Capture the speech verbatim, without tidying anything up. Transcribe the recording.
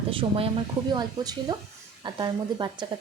সময় আমার খুবই অল্প ছিল, আর তার মধ্যে বাচ্চা।